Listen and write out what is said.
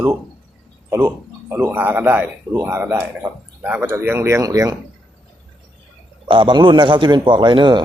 ลุหากันได้ทะลุหากันได้นะครับ น้ำก็จะเลี้ยง บางรุ่นนะครับที่เป็นปลอก liner